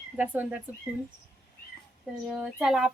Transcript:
जास्वंदाचं फूल. तर चला.